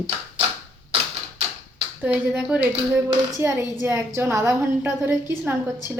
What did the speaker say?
তো এই যে দেখো রেডি হয়ে পড়েছি। আর এই যে একজন আধা ঘন্টা ধরে কি স্নান করছিল।